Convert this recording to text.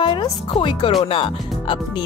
Virus, कोई corona, अपनी।